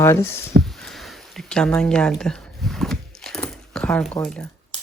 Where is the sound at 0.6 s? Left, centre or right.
Centre.